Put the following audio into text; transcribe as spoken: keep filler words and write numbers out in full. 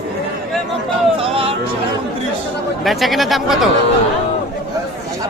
বেচা কেনার দাম কত?